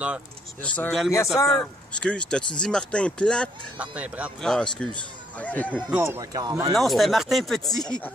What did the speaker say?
Yes, sir. Yes, sir. Excuse, t'as-tu dit Martin Platt? Martin Pratt. Ah, excuse. Non, ben quand même. Non, c'était Martin Petit.